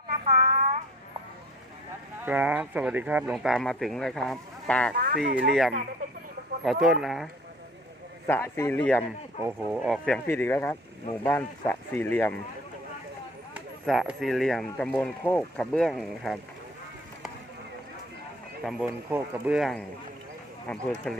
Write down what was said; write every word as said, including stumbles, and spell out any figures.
นะคะ ครับ สวัสดีครับ หลวงตามาถึงแล้วครับ ปากสี่เหลี่ยม ขอโทษนะ สะสี่เหลี่ยม โอ้โห ออกเสียงผิดอีกแล้วครับ หมู่บ้านสะสี่เหลี่ยม สะสี่เหลี่ยมตำบลโคกกระเบื้องครับ ตำบลโคกกระเบื้อง อำเภอส